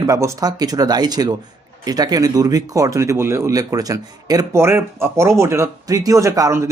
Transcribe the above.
ব্যবস্থা কিছুটা দায়ী ছিল। এটাকে উনি দুর্ভিক্ষ অর্থনীতি বলে উল্লেখ করেছেন। এর পরবর্তী অর্থাৎ তৃতীয় যে কারণ তিনি